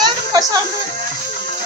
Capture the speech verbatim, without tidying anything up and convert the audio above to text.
Kaşarlı.